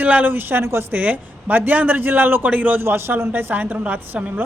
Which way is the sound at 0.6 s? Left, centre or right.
Right.